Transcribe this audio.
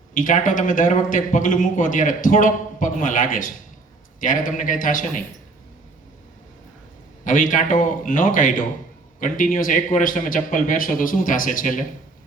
એ કાંટો તમે દર વખતે પગલું મૂકો ત્યારે થોડોક પગમાં લાગે છે, ત્યારે તમને કંઈ થશે નહીં. હવે એ કાંટો ન કાઢ્યો, કન્ટિન્યુઅસ એક વર્ષ તમે ચપ્પલ પહેરશો તો શું થશે છેલ્લે?